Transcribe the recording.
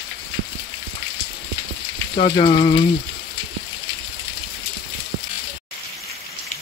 짜잔.